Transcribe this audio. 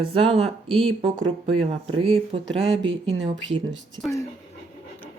Взяла і покропила при потребі і необхідності.